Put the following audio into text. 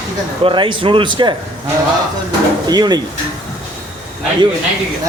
ஒரு rice நூடுல்ஸ்க்கு evening. நைட்டுக்கு.